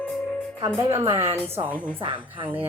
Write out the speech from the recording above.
ทำได้ประมาณ 2-3 ครั้งเลยนะ